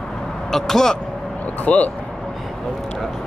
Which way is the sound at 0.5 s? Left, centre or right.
Centre.